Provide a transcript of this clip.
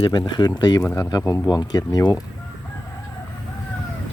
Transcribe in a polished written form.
จะเป็นคืนตีเหมือนกันครับผมบ่วง7 นิ้ว